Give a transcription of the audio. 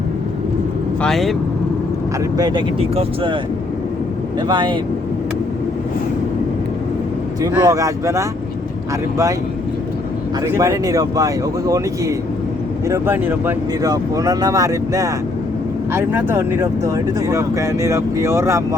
ফাহিম, আরিফ ভাই এটা কি ঠিক করছে? এ ফাহিম, তুমি ব্লগ আসবে না? আরিফ ভাই, আরিফ ভাই না নীরব ভাই, ওকে উনি কি? নীরব ভাই, নীরব ভাই। নীরব, ওনার নাম আরিফ না? আরিফ না তো, নীরব তো, এটা তো। নীরব। নীরব কি ওর আম্মু?